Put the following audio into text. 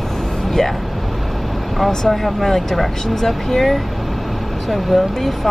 Yeah. Also, I have my like directions up here, so I will be